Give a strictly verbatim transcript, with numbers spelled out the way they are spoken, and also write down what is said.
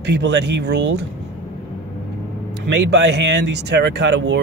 People that he ruled. Made by hand, these terracotta warriors.